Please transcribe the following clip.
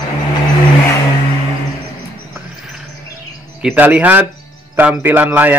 Kita lihat tampilan layar.